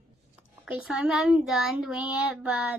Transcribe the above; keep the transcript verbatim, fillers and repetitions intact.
Okay, so I'm, I'm done doing it, but.